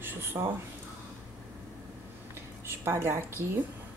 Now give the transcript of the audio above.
Deixa eu só espalhar aqui.